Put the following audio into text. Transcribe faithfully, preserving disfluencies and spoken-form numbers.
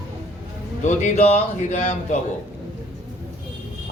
তদিদং হৃদয়ং তব।